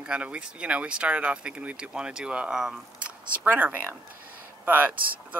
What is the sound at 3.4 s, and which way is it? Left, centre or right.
Speech, right.